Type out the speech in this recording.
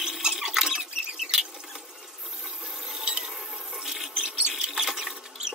(no speech)